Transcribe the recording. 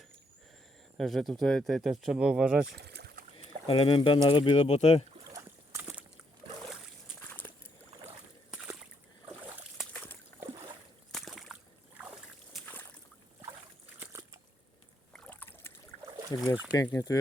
Także tutaj też trzeba uważać. Ale membrana robi robotę. Jak widać, pięknie tu jest.